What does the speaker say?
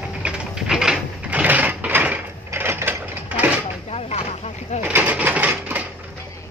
Cá rồi cá là.